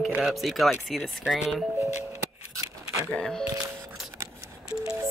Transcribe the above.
Get up so you can like see the screen. Okay.